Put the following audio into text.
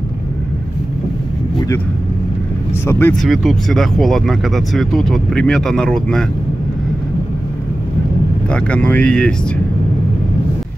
Будет. Сады цветут, всегда холодно, когда цветут. Вот примета народная. Так оно и есть.